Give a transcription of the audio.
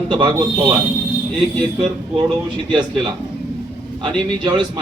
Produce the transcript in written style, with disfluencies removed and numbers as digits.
Bhagwat Pawar, 1 acre कोरडवाहू शेती असलेला. आणि मी ज्यावेळेस